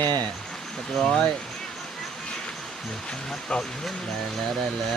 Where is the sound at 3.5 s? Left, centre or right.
Left.